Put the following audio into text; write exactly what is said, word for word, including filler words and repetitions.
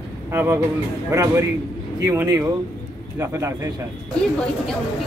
अब छोराछोरी के हुने हो जस्तो लाग्छ है सर। के भइसक्यो?